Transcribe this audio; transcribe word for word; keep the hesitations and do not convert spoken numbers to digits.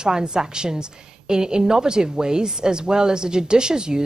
Transactions in innovative ways, as well as the judicious use.